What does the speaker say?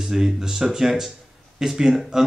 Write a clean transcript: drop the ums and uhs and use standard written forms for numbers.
The subject. It's been